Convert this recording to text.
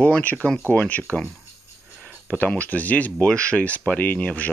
Кончиком-кончиком, потому что здесь больше испарения в